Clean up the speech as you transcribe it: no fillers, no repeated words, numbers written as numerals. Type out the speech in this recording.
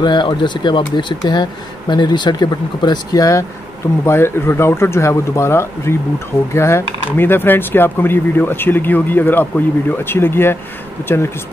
है। और जैसे कि अब आप देख सकते हैं मैंने रीसेट के बटन को प्रेस किया है तो मोबाइल राउटर जो है वो दोबारा रीबूट हो गया है। उम्मीद है फ्रेंड्स कि आपको मेरी ये वीडियो अच्छी लगी होगी। अगर आपको ये वीडियो अच्छी लगी है तो चैनल की।